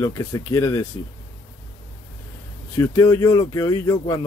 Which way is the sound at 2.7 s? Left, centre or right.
Centre.